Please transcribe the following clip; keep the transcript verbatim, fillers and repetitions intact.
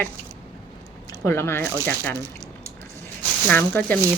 ผลไม้ออกจากกัน น้ำก็จะมี